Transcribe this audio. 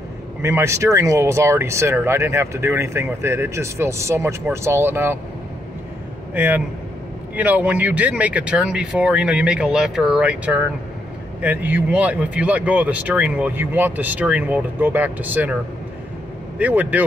I mean, my steering wheel was already centered. I didn't have to do anything with it. It just feels so much more solid now. And, you know, when you did make a turn before, you know, you make a left or a right turn, and you want, if you let go of the steering wheel, you want the steering wheel to go back to center. It would do